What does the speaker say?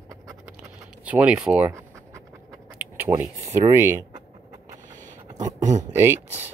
24, 23, 8.